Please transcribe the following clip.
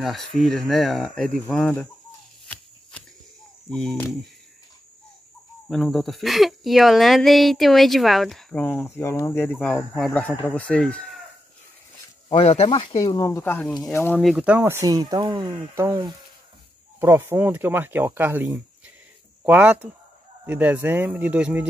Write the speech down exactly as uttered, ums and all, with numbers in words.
As filhas, né? A Edivanda e... Como é o nome da outra filha? Yolanda e tem o Edivaldo. Pronto, Yolanda e Edivaldo. Um abração pra vocês. Olha, eu até marquei o nome do Carlinhos. É um amigo tão assim, tão, tão profundo que eu marquei, ó, Carlinhos. quatro de dezembro de dois mil e